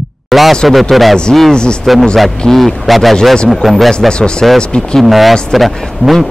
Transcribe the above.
Olá, sou o Dr. Aziz, estamos aqui no 40º Congresso da SOCESP, que mostra muito